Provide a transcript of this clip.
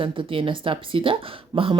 ಸಂತತಿಯನ್ನು ಸ್ಥಾಪಿಸಿದ. ಮಹಮ್ಮದ್.